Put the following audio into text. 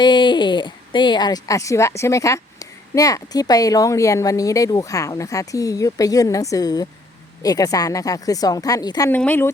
ต้อาชีวะใช่ไหมคะ เนี่ยที่ไปร้องเรียนวันนี้ได้ดูข่าวนะคะ ที่ไปยื่นหนังสือ เอกสารนะคะ คือสองท่านอีกท่านหนึ่งไม่รู้